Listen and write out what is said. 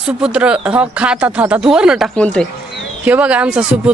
सुपुत्र हो खातात हातात वरण टाक म्हणतोय. हे बघा आमचा सुपुत्र.